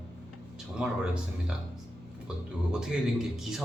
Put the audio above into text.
정말 어렵습니다. 어떻게 된 게 기사.